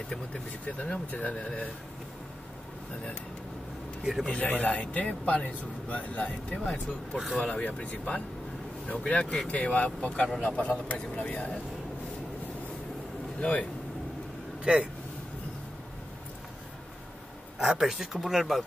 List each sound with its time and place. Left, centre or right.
0.1 s speech: left
4.0 s a man's voice: centre
4.3 s speech: left
13.4 s speech: left
14.6 s speech: right
17.6 s speech: centre